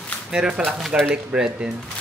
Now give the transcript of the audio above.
Meron pala akong garlic bread din.